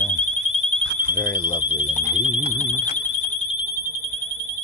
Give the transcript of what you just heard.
Very lovely indeed.